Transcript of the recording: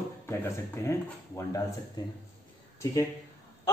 क्या कर सकते हैं, 1 डाल सकते हैं, ठीक है।